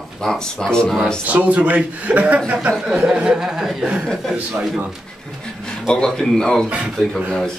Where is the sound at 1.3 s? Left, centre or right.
Right.